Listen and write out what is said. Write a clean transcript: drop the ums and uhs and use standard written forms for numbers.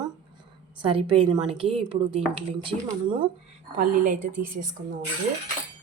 సరిపోయింది మనకి. ఇప్పుడు దీంట్లో నుంచి మనము పల్లీలు అయితే తీసేసుకుందామండి.